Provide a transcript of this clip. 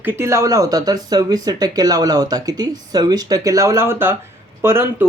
किती लावला होता? तर 26% लावला होता. किती? 26% लावला होता. परंतु